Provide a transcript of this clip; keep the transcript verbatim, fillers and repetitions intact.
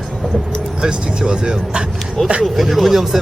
아이스 찍지 마세요. 어디로 어디로? 유부녀 쌤.